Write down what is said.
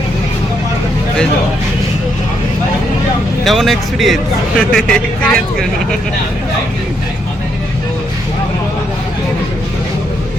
এই তো। কেমন এক্সপিরিয়েন্স? এক্সপিরিয়েন্স কেমন?